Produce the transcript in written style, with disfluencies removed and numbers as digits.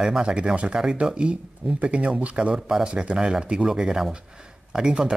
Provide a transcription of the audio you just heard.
Además, aquí tenemos el carrito y un pequeño buscador para seleccionar el artículo que queramos. Aquí encontramos.